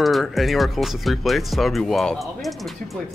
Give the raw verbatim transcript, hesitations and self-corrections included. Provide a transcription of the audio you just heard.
For anywhere close to three plates, that would be wild. I'll be happy with two plates.